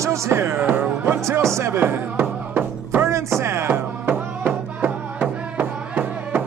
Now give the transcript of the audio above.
Here, 1 till 7, Vernon Sam.